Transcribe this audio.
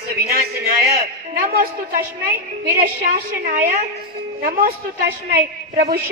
વિનાશનાય. નમોસ્તુ તસ્મૈ વીરશાસનાય. નમોસ્તુ તસ્મૈ પ્રભુ.